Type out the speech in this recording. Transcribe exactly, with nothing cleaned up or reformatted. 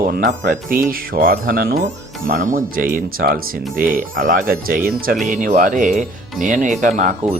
ఉన్న ప్రతి శోధనను మనము జయించాల్సిందే. అలాగ జయించలేని వారే నేను ఇక నాకు.